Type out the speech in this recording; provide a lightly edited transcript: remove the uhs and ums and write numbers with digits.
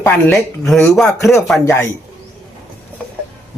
ปั่นเล็กหรือว่าเครื่องปั่นใหญ่